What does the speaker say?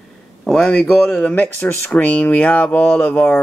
And when we go to the mixer screen, we have all of our